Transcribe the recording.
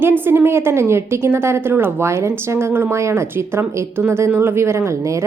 Indian സിനിമയെ തന്നെ ഞെട്ടിക്കുന്ന തരത്തിലുള്ള വയലൻസ് രംഗങ്ങളുമായാണ് ചിത്രം എത്തുന്നതെന്നുള്ള വിവരങ്ങൾ നേരത്തെ.